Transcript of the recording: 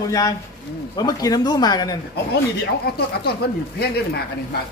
ผมยังว่าเมื่อกี้น้ำดูมากันเนี่ย เอานี่ดิ เอาต้นเพิ่นนี่แพงเด้อ หมากอันนี้ หมาก